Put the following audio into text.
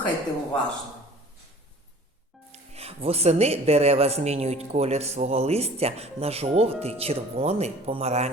Слухайте уважно. Восени дерева змінюють колір свого листя на жовтий, червоний, помаранчевий.